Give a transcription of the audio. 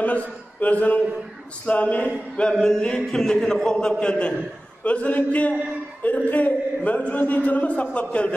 ئۆزىنىڭ ئىسلامىي ۋە مىللىي كىملىكىنى قوغداپ كەلدى. ئۆزىنىڭكى ئىرقىي مەۋجۇدىيىتىنىمۇ ساقلاپ كەلدى.